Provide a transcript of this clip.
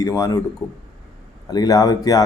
തീരുമാനം എടുക്കും. അല്ലെങ്കിൽ ആ വ്യക്തി.